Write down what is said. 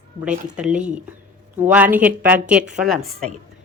Bread อิตาลี วานนี้เฮ็ดบาเก็ตฝรั่งเศส